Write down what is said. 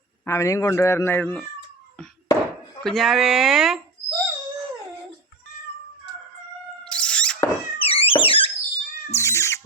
അവനെയും കൊണ്ടുവരണമായിരുന്നു. കുഞ്ഞാവേ.